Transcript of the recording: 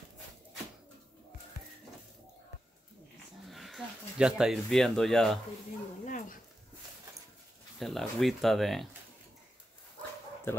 Ya está hirviendo ya. Está hirviendo el agua. El agüita de la